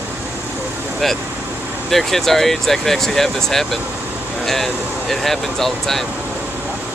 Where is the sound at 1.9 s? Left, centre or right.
Centre.